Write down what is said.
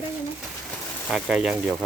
ขาไก่อย่างเดียวครับ